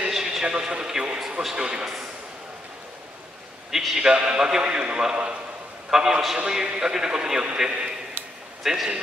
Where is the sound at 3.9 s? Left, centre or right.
Right.